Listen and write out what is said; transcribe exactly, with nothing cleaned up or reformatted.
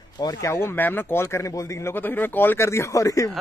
और क्या हुआ, मैम ना कॉल करने बोल दी इन लोगों को, तो फिर मैं कॉल कर दिया और।